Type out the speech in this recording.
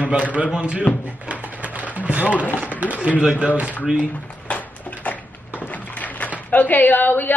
About the red one too. Oh, that's good. Seems like that was three. Okay, y'all, we got.